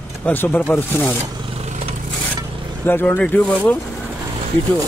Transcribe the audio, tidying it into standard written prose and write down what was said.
పరిశుభ్రపరుస్తున్నారు. ఇలా చూడండి, ఇటు బాబు ఇటు.